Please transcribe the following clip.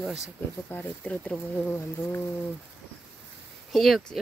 वर्षको बोकारो यत्रो यत्रो भयो हाम्रो। यो।